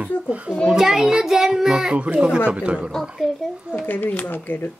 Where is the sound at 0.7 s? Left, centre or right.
Centre.